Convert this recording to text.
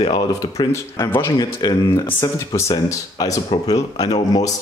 Out of the print. I'm washing it in 70% isopropyl. I know most